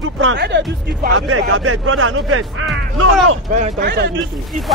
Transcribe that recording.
Do prank. I dey do skit for Abeg, abeg, brother, no vex. No, no. I dey do skit.